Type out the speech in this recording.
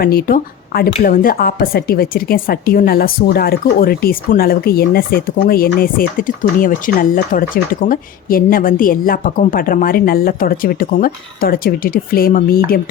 பண்ணிட்டோம். அடுப்பில் வந்து ஆப்ப சட்டி வச்சுருக்கேன். சட்டியும் நல்லா சூடாக இருக்குது. ஒரு டீஸ்பூன் அளவுக்கு எண்ணெய் சேர்த்துக்கோங்க. எண்ணெய் சேர்த்துட்டு துணியை வச்சு நல்லா தொடச்சி விட்டுக்கோங்க. எண்ணெய் வந்து எல்லா பக்கமும் படுற மாதிரி நல்லா தொடச்சி விட்டுக்கோங்க. தொடச்சி விட்டுட்டு ஃப்ளேமை மீடியம்.